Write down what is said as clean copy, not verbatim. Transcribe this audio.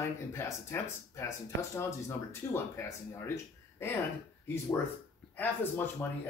In pass attempts, passing touchdowns, he's number 2 on passing yardage, and he's worth half as much money.